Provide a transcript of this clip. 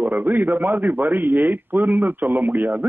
வருது. இத மாதிரி வரி ஏய்ப்புன்னு சொல்ல முடியாது.